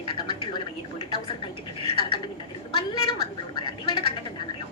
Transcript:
ഉണ്ടാക്കാം, മറ്റുള്ളവരെ മയ്യത്ത് പോയിട്ട് ടൗസർ ടൈറ്റ് കണ്ടന്റ് ഉണ്ടാക്കരുത്. പലരും വന്ന് ഇവളോട് പറയാറുണ്ട്. ഇവളുടെ കണ്ടന്റ് എന്താണെന്നറിയോ?